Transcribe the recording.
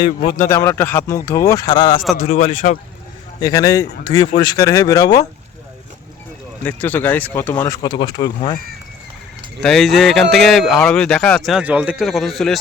এই ভূতনাথে আমরা একটু হাত মুখ ধোবো, সারা রাস্তা ধুলোবালি সব এখানেই ধুয়ে পরিষ্কার হয়ে বেরোবো। দেখতে তো গাইস কত মানুষ কত কষ্ট করে ঘুমায়। তাই এই যে এখান থেকে হাওড়া ব্রিজ দেখা যাচ্ছে না, জল দেখতে তো কত চলে।